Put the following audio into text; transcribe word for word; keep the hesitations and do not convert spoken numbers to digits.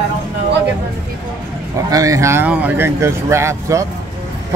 I'll give them to people. Well, anyhow, I think this wraps up.